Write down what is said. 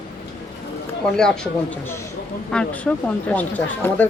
Only 850। 850 টাকা। 50। আমাদের।